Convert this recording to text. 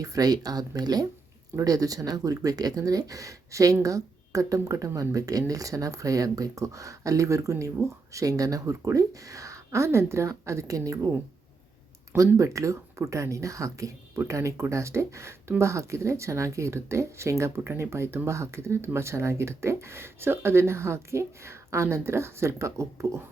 Fry ಆದಮೇಲೆ ನೋಡಿ, ಅದು ಚೆನ್ನಾಗಿ ಹುರಿಬೇಕು. ಯಾಕಂದರೆ ಶೇಂಗಾ ಕಟ್ಟಮ್ ಕಟ್ಟಮ್ ಅನ್ನಬೇಕು, ಎಣ್ಣೆಲಿ ಚೆನ್ನಾಗಿ ಫ್ರೈ ಆಗಬೇಕು. ಅಲ್ಲಿವರೆಗೂ ನೀವು ಶೇಂಗಾನ ಹುರ್ಕೊಳ್ಳಿ. ಆ ನಂತರ ಅದಕ್ಕೆ ನೀವು ಒಂದು ಬಟ್ಲು ಪುಟಾಣಿನ ಹಾಕಿ. ಪುಟಾಣಿ ಕೂಡ ಅಷ್ಟೇ, ತುಂಬ ಹಾಕಿದರೆ ಚೆನ್ನಾಗೇ ಇರುತ್ತೆ. ಶೇಂಗಾ ಪುಟಾಣಿ ಬಾಯಿ ತುಂಬ ಹಾಕಿದರೆ ತುಂಬ ಚೆನ್ನಾಗಿರುತ್ತೆ. ಸೊ ಅದನ್ನು ಹಾಕಿ ಆನಂತರ ಸ್ವಲ್ಪ ಉಪ್ಪು.